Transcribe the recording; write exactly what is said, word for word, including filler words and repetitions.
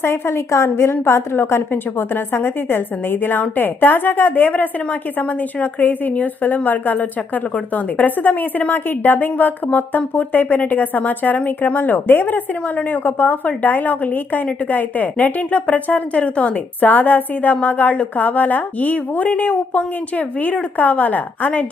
Saif Ali Khan villain పాత్రలో కనిపించబోతున్న సంగతి తెలిసిందే. ఇదిలా ఉంటే తాజాగా దేవర సినిమాకి సంబంధించిన crazy news film వర్గాల్లో చక్కర్లు కొడుతోంది. ప్రస్తుతం ఈ సినిమాకి డబ్బింగ్ వర్క్ మొత్తం పూర్తయిపోయినట్టుగా సమాచారం. ఈ క్రమంలో దేవర సినిమాలోని ఒక powerful dialogue leak అయినట్టుగా అయితే నెట్టింట్లో ప్రచారం జరుగుతోంది. సాదా సీదా మగాళ్లు కావాలా, ఈ ఊరినే ఉప్పొంగించే వీరుడు కావాలా అనే.